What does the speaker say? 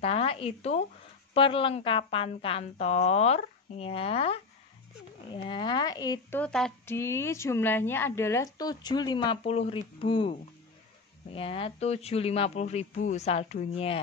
Itu perlengkapan kantor ya. Ya, itu tadi jumlahnya adalah 750.000. Ya, 750.000 saldonya.